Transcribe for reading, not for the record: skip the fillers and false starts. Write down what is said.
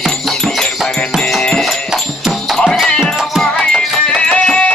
Engineer மகனே. பல்வேறு வகையிலே.